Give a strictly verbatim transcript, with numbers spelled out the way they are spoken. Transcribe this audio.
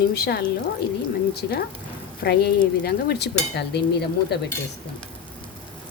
నిమిషాల్లో ఇది మంచిగా ఫ్రై అయ్యే విధంగా విడిచిపెట్టాలి. దీని మీద మూత పెట్టేసుకొని.